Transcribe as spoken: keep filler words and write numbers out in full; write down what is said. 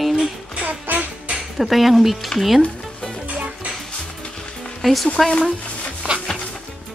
Ini. Teteh. Teteh yang bikin. Iya. Ayo suka emang.